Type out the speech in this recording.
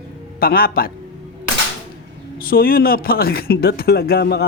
Pangapat. So yun, napakaganda talaga mga